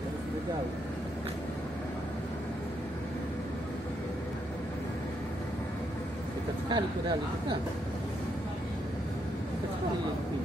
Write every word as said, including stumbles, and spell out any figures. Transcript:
Sudah jauh. Dekat sekali padahal itu kan. Dekat sekali.